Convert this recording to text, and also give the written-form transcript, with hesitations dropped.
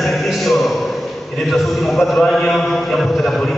Sacrificio en estos últimos 4 años que han puesto la política.